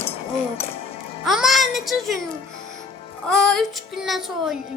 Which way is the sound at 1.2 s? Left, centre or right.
Centre.